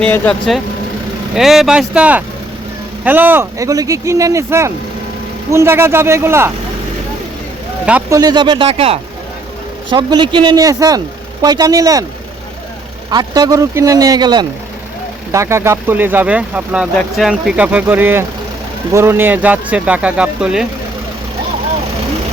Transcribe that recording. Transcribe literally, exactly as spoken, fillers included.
নিয়ে যাচ্ছে। এই বাইশটা, হ্যালো, এগুলি কি কিনে নিছেন? কোন জায়গা যাবে এগুলা? গাবতলি যাবে ঢাকা। সবগুলি কিনে নিয়েছেন? কয়টা নিলেন? আটটা গরু কিনে নিয়ে গেলেন, ঢাকা গাবতলি যাবে। আপনারা দেখছেন পিক আপে করে গরু নিয়ে যাচ্ছে ঢাকা গাবতলি।